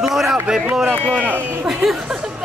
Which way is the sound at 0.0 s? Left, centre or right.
Centre.